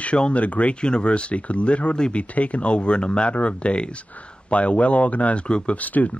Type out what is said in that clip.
Shown that a great university could literally be taken over in a matter of days by a well-organized group of students.